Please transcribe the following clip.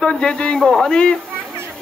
어떤 재주인고 하니?